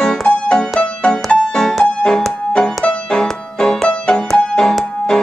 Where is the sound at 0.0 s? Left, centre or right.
Centre.